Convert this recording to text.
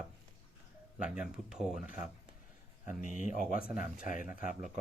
หลังยันพุทโธนะครับ อันนี้ออกวัดสนามชัยนะครับแล้วก็